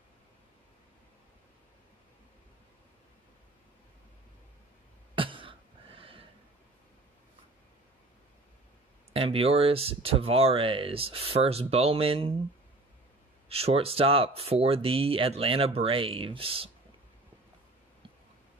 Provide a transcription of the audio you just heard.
Ambioris Tavares, first Bowman, shortstop for the Atlanta Braves.